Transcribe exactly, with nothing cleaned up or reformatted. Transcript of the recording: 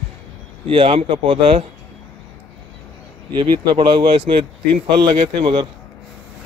ये आम का पौधा है, ये भी इतना बड़ा हुआ है, इसमें तीन फल लगे थे मगर।